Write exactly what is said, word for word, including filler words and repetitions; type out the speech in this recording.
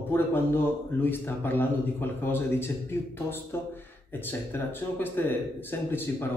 Oppure quando lui sta parlando di qualcosa e dice piuttosto, eccetera. Ci sono queste semplici parole.